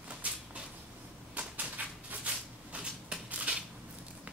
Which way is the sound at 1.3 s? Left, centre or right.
Right.